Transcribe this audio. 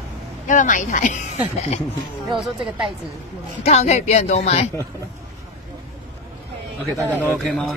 要不要买一台？没有说这个袋子刚刚可以别很多麦。 OK，大家都 OK 吗？